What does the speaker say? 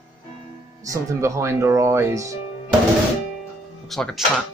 Something behind her eyes. Looks like a trap.